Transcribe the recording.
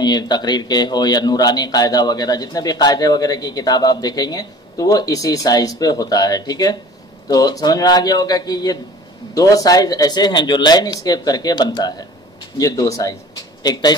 ये तकरीर के हो या नूरानी कायदा वगैरह, जितने भी कायदे वगैरह की किताब आप देखेंगे तो वो इसी साइज़ पे होता है, ठीक है। तो समझ में आ गया होगा कि ये दो साइज़ ऐसे हैं जो लैंडस्केप करके बनता है। ये दो साइज़, एक।